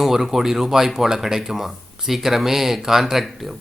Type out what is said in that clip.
1 கோடி ரூபாய் போல கிடைக்குமா. சீக்கிரமே கான்ட்ராக்ட்.